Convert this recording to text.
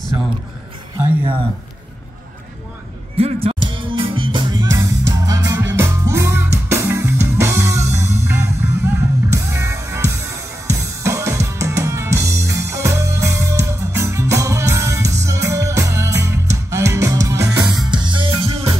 So I gonna tell.